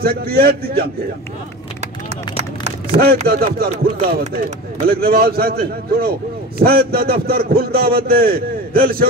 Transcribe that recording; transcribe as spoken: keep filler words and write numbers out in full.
Secretariat दी जंग है। सैद दा दफ्तर खुलदा वदे, मलिक नवाज साहब सुनो, सैद दा दफ्तर खुलदा वदे, दिल।